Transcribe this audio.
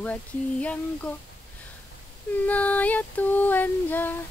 Wakiyango. Na ya tuenja.